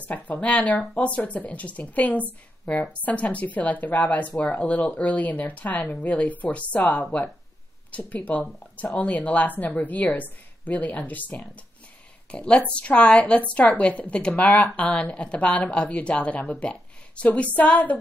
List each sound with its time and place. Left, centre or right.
0.1 s a woman's voice: left
8.1 s a woman's voice: left